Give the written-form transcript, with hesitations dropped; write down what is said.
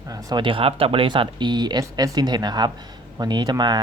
สวัสดีครับ จากบริษัท ESS Syntech นะครับ วันนี้จะมา